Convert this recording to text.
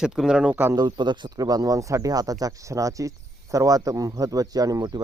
शेतकरी मित्रांनो, कांदा उत्पादक शेतकरी बांधवांसाठी आताच्या क्षणाची सर्वात महत्त्वाची आणि मोठी.